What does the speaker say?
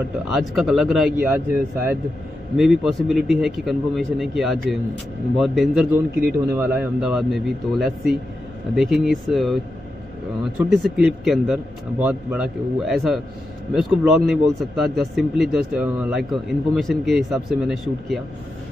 But आज का लग रहा है कि आज शायद मे भी पॉसिबिलिटी है कि कंफर्मेशन है कि आज बहुत danger zone create होने वाला है अहमदाबाद में भी। तो let's see, देखेंगे इस छोटे से क्लिप के अंदर बहुत बड़ा वो ऐसा मैं उसको ब्लॉग नहीं बोल सकता, just simply just like information के हिसाब से मैंने शूट किया।